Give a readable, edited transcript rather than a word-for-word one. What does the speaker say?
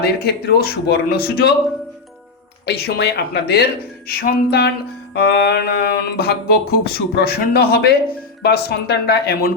ক্ষেত্রেও সুবর্ণ সুযোগ। এই সময় আপনাদের সন্তান ভাগ্য খুব সুপ্রসন্ন হবে বা সন্তানরা এমন।